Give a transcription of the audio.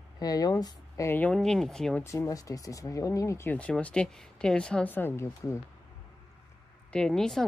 4二に金を打ちまして、失礼しました。4二に金を打ちまして、で、3三玉。で、2三